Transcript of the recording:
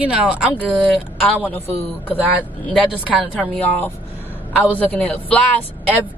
You know, I'm good. I don't want no food because that just kind of turned me off. I was looking at flies.